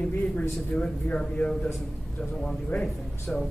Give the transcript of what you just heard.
B agrees to do it, and VRBO doesn't want to do anything. So